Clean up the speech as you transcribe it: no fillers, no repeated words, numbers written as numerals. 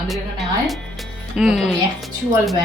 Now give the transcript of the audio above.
আমাদের এখানে আয়, অ্যাকচুয়াল।